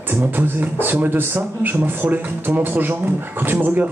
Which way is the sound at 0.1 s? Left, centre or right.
Right.